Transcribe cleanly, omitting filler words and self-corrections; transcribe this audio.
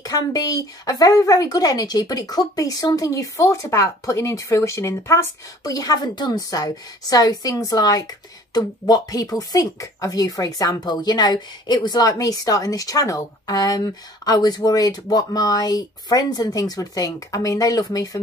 Can be a very, very good energy, but it could be something you thought about putting into fruition in the past, but you haven't done so. So things like what people think of you, for example. You know, it was like me starting this channel. I was worried what my friends and things would think. I mean, they love me for